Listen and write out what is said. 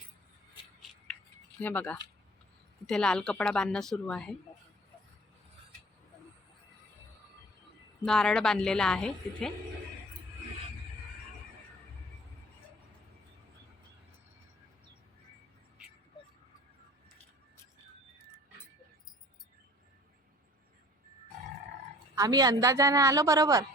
हे बघा, तिथे लाल कपडा बांधणं सुरू आहे. नारळ बांधलेला आहे तिथे. आम्ही अंदाजाने आलो बरोबर.